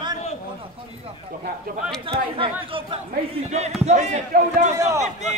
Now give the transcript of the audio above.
Drop out, drop out. Get tight in there. Macy, drop, drop, go down.